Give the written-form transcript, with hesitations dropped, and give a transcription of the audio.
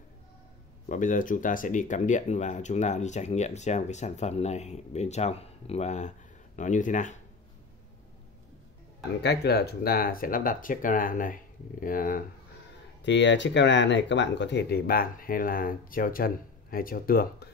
Và bây giờ chúng ta sẽ đi cắm điện và chúng ta đi trải nghiệm xem cái sản phẩm này bên trong và nó như thế nào. Cách là chúng ta sẽ lắp đặt chiếc camera này. Thì chiếc camera này các bạn có thể để bàn hay là treo trần hay treo tường.